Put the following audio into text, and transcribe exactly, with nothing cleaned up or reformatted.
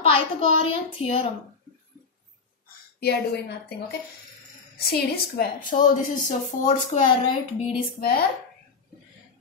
Pythagorean theorem. We are doing nothing, okay? C D square. So this is a four square, right? B D square.